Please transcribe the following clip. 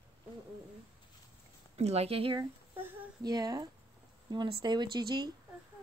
You like it here? Uh-huh. Yeah? You want to stay with Gigi? Uh-huh.